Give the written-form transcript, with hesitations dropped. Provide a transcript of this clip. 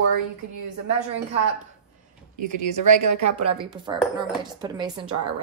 Or you could use a measuring cup. You could use a regular cup, whatever you prefer. But normally I just put a mason jar.